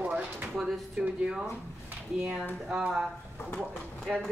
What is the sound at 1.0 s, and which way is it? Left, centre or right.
Speech, centre.